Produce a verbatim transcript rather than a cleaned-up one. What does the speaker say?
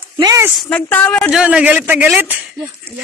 Nis, nagtawa John, nagalit na galit.